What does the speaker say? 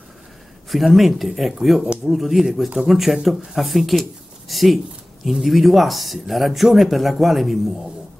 Finalmente, ecco, io ho voluto dire questo concetto affinché si individuasse la ragione per la quale mi muovo.